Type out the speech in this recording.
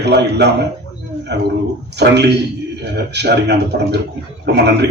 இல்லாமல் ஒரு ஃப்ரெண்ட்லி ஷேரிங்காக அந்த படம் இருக்கும். ரொம்ப நன்றி.